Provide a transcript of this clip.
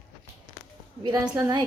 विरांशला ना.